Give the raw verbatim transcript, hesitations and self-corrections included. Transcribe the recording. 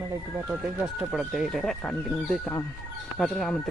மலைக்கு வர்றதுக்கு கஷ்டப்பட தேவையில்லை. கண்டு இது கா கதிர்காமத்துக்கு.